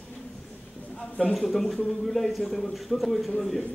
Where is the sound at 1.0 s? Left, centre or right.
Left.